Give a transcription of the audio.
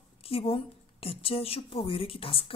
기본, 대체, 슈퍼, 외래키 5가지.